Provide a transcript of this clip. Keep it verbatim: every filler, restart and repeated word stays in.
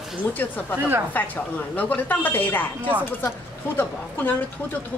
我就是把它饭吃，嗯，老过来当不对的，就是不是土的薄，姑娘是土就土。